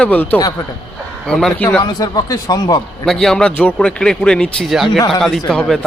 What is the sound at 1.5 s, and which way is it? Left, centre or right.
Speech, centre.